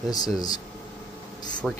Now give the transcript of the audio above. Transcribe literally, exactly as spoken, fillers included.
This is freaking.